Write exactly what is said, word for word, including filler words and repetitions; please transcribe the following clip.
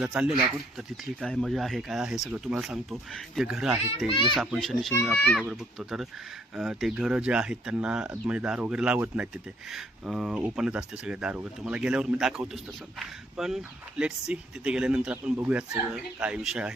चाललेलो आपण, तर तिथली काय मजा आहे, काय आहे, सगळं तुम्हाला सांगतो. ते घरं आहेत ते जसं आपण शनी शिंगणापूरला वगैरे बघतो, तर अं, ते घरं जे आहेत त्यांना म्हणजे दार वगैरे लावत नाहीत तिथे, ओपनच असते सगळे दार वगैरे. तुम्हाला गेल्यावर मी दाखवतोच तसं, पण let's see, तिथे गेल्यानंतर आपण बघूयात सगळं काय विषय आहे.